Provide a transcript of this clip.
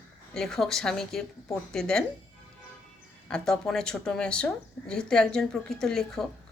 লেখক স্বামীকে পড়তে দেন। আর তপনের ছোটো মেসো যেহেতু একজন প্রকৃত লেখক।